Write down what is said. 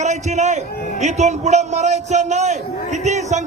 करायची नाही, इथून पुढे मरायचं नाही. किती.